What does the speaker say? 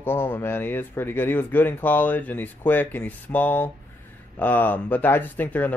Oklahoma, man. He is pretty good. He was good in college, and he's quick, and he's small. But I just think they're in the